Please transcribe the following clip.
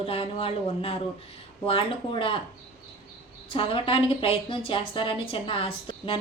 రాని వాళ్ళు ఉన్నారు. వాళ్ళు కూడా చదవటానికి ప్రయత్నం చేస్తారని చిన్న ఆశతో.